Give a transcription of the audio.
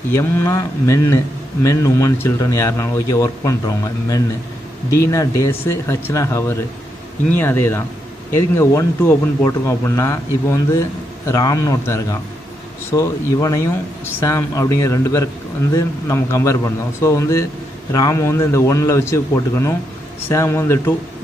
எம்னா மென்னு, மென் woman children யாருனாலும் okay, work பண்ணுறவங்க மென்னு. Tina days, ஹச்னா hour. இங்கேயும் அதே தான். எதுக்கு இங்கே 1 2 அப்படின்னு போட்டிருக்கோம் அப்படின்னா, இப்போ வந்து ராம்னு ஒருத்தன் இருக்கான். ஸோ இவனையும் சாம் அப்படிங்கிற ரெண்டு பேர் வந்து நம்ம கம்பேர் பண்ணோம். ஸோ வந்து ராமை வந்து இந்த 1ல் வச்சு போட்டுக்கணும், சாம் வந்து 2.